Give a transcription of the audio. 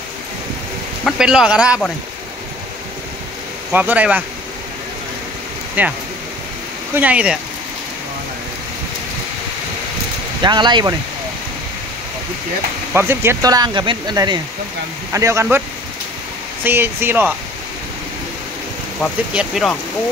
มันเป็นล้อกระทะบ่นี่ ขอบตัวใดวะ เนี่ย คือใหญ่แท้ ยางอะไหล่บ่นี่ ขอบ 17 ขอบ 17 ตัวล่างกับเป็นอันใดนี่ อันเดียวกันเบิด สี่ล้อ ขอบ 17 พี่น้อง โอ